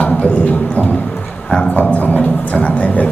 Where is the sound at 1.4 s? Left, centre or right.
Centre.